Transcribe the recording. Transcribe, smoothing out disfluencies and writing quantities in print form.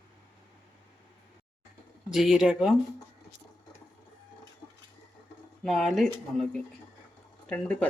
ജീരകം, 4 മുളക്, 2.